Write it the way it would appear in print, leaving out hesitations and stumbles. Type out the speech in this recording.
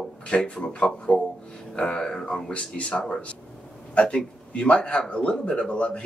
Came from a pub crawl on whiskey sours. I think you might have a little bit of a love.